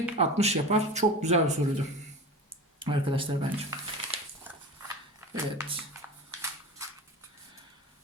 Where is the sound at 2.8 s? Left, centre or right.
Centre.